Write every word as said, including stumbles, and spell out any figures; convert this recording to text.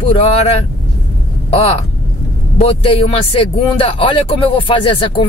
por hora. Ó, botei uma segunda. Olha como eu vou fazer essa